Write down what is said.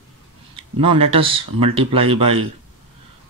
Now let us multiply by